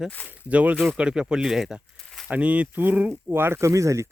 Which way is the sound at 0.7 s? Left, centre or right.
Centre.